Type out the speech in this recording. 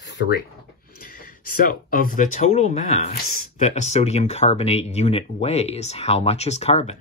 3. So, of the total mass that a sodium carbonate unit weighs, how much is carbon?